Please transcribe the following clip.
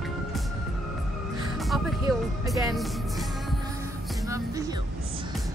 Up a hill again. Up the hills.